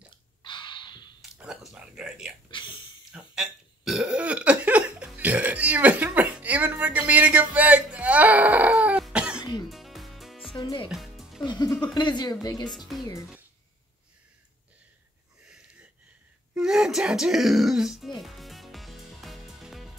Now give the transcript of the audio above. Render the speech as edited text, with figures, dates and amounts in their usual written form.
That was not a good idea. Even for comedic effect. Ah! So Nick, what is your biggest fear? Tattoos. Nick.